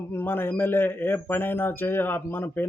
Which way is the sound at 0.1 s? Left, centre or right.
Left.